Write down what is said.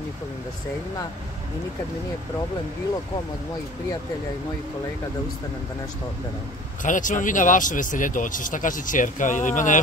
Njihovim veseljima i nikad mi nije problem bilo kom od mojih prijatelja i mojih kolega da ustanem da nešto otpevam. Kada ćemo mi na vaše veselje doći? Šta kaže ćerka? Ili ima